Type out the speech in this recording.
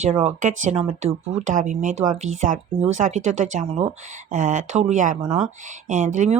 ကျတော့ကတ်ချင်းတော့မတူဘူး။ဒါပေမဲ့သူက visa မျိုးစားဖြစ်တဲ့အတွက်ကြောင့်မလို့ထုတ်လို့ရတယ်ပေါ့နော်။အဲဒီလိုမျိုး။